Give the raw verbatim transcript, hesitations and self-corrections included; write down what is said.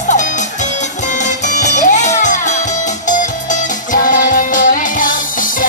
Yeah.